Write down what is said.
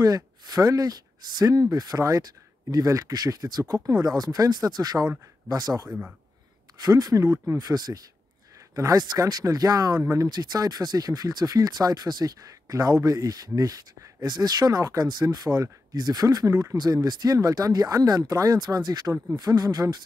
Völlig sinnbefreit in die Weltgeschichte zu gucken oder aus dem Fenster zu schauen, was auch immer. 5 Minuten für sich. Dann heißt es ganz schnell, ja, und man nimmt sich Zeit für sich und viel zu viel Zeit für sich. Glaube ich nicht. Es ist schon auch ganz sinnvoll, diese 5 Minuten zu investieren, weil dann die anderen 23 Stunden, 55